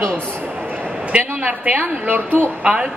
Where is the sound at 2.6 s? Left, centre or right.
Right.